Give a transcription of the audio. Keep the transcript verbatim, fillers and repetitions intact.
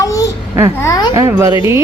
ആ ആ, റെഡി.